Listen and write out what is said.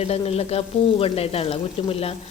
ഇടങ്ങളിലൊക്കെ പൂവുണ്ടായിട്ടാണല്ലോ കുറ്റുമുല്ല.